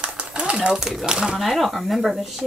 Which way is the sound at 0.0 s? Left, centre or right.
Right.